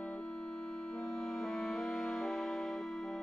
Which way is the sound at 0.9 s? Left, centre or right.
Centre.